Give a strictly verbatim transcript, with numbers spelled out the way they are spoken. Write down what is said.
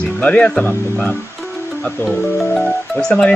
丸屋様とか、あと、お日様。